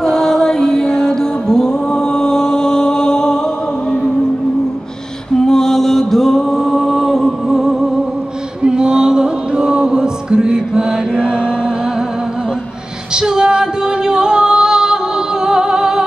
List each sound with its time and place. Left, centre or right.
0.0 s music: centre
5.4 s music: centre
13.1 s music: centre